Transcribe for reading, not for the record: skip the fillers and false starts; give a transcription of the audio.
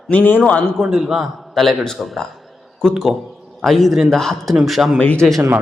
ನೀನೇನು ಅಂದ್ಕೊಂಡಿಲ್ವಾ, ತಲೆ ಕೆಡಿಸ್ಕೊಬೇಡ, ಕೂತ್ಕೋ, 5ರಿಂದ 10 ನಿಮಿಷ ಮೆಡಿಟೇಷನ್ ಮಾಡು.